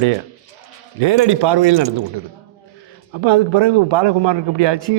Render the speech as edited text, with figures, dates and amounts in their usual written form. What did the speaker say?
நேரடி பார்வையில் நடந்து கொண்டிருக்கு. அப்போ அதுக்கு பிறகு பாலகுமாரனுக்கு எப்படி ஆச்சு?